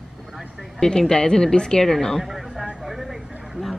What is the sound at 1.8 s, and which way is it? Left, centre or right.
Speech, centre.